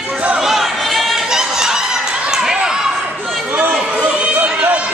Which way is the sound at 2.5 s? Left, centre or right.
Centre.